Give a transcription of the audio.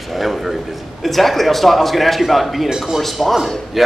So I am very busy. Exactly. I was going to ask you about being a correspondent.